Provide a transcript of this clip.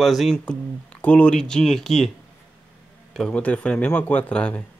Celularzinho coloridinho aqui. Pior que meu telefone é a mesma cor atrás, velho.